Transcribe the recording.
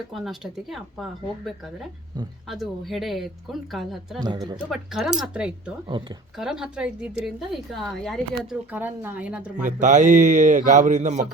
ಅನ್ನೋಷ್ಟೊತ್ತಿಗೆ ಅಪ್ಪ ಹೋಗ್ಬೇಕಾದ್ರೆ ಅದು ಹೆಡೆ ಎತ್ಕೊಂಡು ಕಾಲ್ ಹತ್ರ ನಿಂತಿತ್ತು. ಬಟ್ ಕರನ್ ಹತ್ರ ಇತ್ತು. ಕರನ್ ಹತ್ರ ಇದ್ದಿದ್ರಿಂದ ಈಗ ಯಾರಿಗಾದ್ರೂ ಕರನ್ನ ಏನಾದ್ರು ಈಗ ತಾಯಿ ಗಾಬರಿಯಿಂದ.